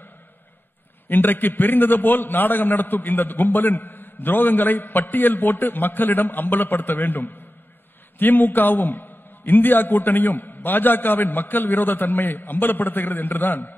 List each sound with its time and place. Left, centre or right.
1.0 s a man's voice: left